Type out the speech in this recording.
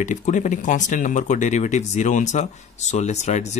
कुनै पनि कन्स्टेन्ट नम्बरको डेरिभेटिभ 0 हुन्छ। So let's write.